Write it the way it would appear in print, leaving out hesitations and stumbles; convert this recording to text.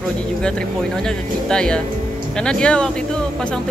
Proji juga 3.0 nya ke kita ya. Karena dia waktu itu pasang.